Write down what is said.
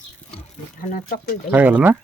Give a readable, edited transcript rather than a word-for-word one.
ধানা টক করে হয়ে গেল না?